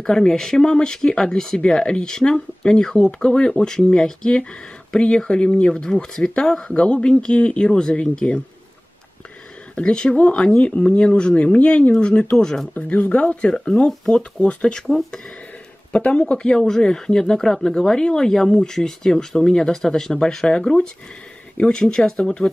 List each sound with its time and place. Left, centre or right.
0.0 s speech: centre
9.8 s speech: left
12.7 s speech: left; by 15.0 s centre
15.9 s speech: left
16.4 s speech: centre